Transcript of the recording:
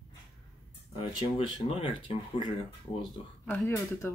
А чем выше номер, тем хуже воздух. А где вот это?